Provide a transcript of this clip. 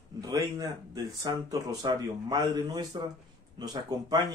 Reina del Santo Rosario, Madre nuestra, nos acompañe.